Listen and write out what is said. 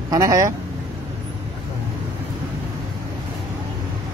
खाना खाया?